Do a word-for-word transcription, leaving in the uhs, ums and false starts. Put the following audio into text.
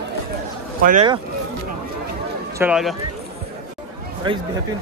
आ जाएगा, चलो आ जा। गाइस बेहतरीन।